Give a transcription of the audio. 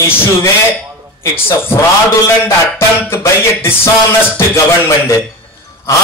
இஷ்யூவே it's a fraudulent attempt by a dishonest government.